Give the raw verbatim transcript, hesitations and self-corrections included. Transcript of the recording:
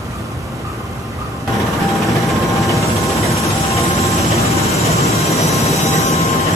(no speech)